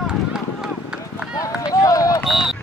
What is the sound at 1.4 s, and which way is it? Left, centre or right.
Run, left.